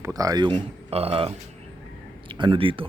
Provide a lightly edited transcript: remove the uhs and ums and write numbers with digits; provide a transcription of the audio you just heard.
Po tayong ano dito.